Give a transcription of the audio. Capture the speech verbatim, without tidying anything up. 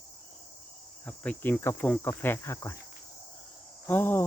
ครับไปกินกาแฟกาแฟข้าก่อน โอ้